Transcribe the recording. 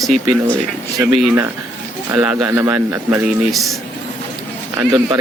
Isipin o sabihin na alaga naman at malinis. Andun pa.